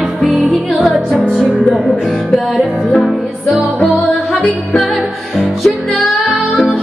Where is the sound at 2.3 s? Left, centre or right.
Centre.